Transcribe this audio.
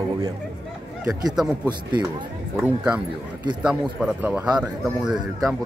Gobierno. Que aquí estamos positivos por un cambio, aquí estamos para trabajar, estamos desde el campo.